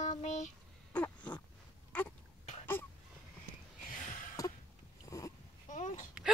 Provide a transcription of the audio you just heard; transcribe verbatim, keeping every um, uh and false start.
Mommy.